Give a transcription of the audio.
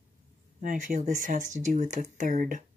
And I feel this has to do with the third